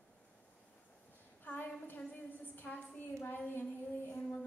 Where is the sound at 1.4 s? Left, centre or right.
Left.